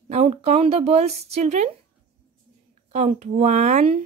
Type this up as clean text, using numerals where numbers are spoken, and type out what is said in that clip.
Now count the balls, children. Count 1.